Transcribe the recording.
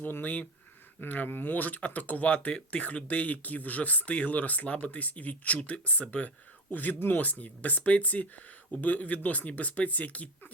Вони можуть атакувати тих людей, які вже встигли розслабитись і відчути себе у відносній безпеці, які